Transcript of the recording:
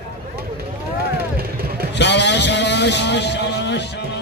شاباش شاباش۔